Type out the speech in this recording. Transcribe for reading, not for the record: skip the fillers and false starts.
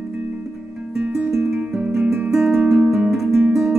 (no speech)